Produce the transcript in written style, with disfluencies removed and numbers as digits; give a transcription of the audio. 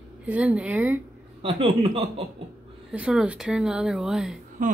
Is that an error? I don't know. This one was turned the other way.